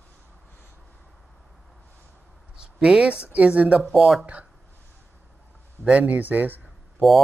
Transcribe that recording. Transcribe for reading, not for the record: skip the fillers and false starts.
Space is in the pot. Then he says, pot.